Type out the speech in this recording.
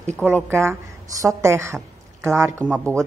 E colocar só terra. Claro que uma boa